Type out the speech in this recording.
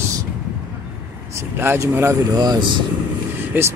Cidade maravilhosa. Esse